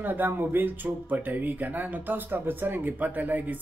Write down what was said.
دا mobile څوک پټوي که نه، نو تاسو ته به څرنګه پته لګي؟